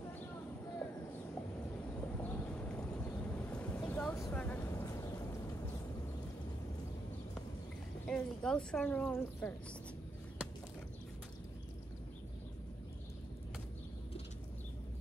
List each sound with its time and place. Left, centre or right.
2.0 s vehicle: centre
8.1 s speech: centre